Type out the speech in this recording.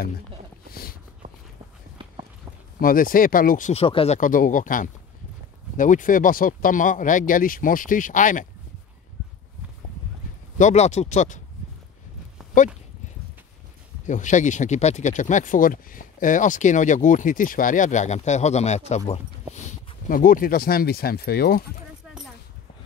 Ma azért szépen luxusok ezek a dolgok ám. De úgy fölbaszottam ma reggel is, most is. Állj meg! Dobd le a cuccot! Hogy? Jó, segíts neki, Petike, csak megfogod. Azt kéne, hogy a gurtnit is várjál, drágám, te hazamehetsz abból. A gurtnit azt nem viszem föl, jó? Akkor ezt vedd le.